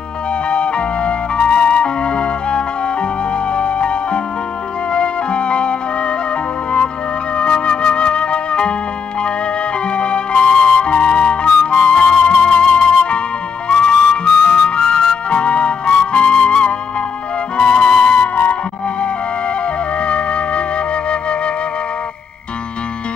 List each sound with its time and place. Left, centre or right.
0.5 s music: left
7.3 s music: left
9.8 s flute: left
12.1 s music: left
14.3 s music: left
17.6 s flute: left
18.2 s music: left
19.6 s flute: left